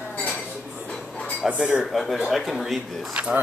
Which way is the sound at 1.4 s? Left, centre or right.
Right.